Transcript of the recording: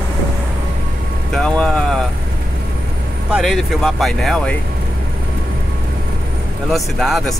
Então, parei de filmar painel aí. Velocidade, essa.